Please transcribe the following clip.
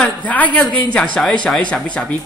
他一开始跟你讲小 A 小 A 小 B 小 B。